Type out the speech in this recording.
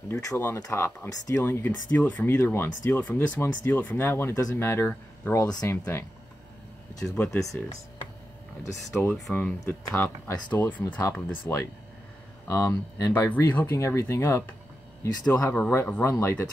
Neutral on the top. I'm stealing, you can steal it from either one. Steal it from this one, steal it from that one, it doesn't matter. They're all the same thing, which is what this is. I just stole it from the top. I stole it from the top of this light. And by rehooking everything up, you still have a run light that